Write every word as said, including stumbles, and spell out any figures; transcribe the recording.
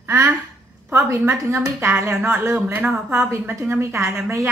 อ่ะพอบินมาถึงอเมริกาแล้วเนาะเริ่มแล้วเนาะพอบินมาถึงอเมริกาแล้วแม่